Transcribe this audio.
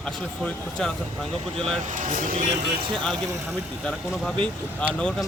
আসলে ফরিদপুর ৪ অর্থাৎ ভাঙ্গা উপজেলার যে দুটি ইউনিয়ন রয়েছে আলগি এবং হামিরদি, তারা কোনোভাবেই নগরকান্দা।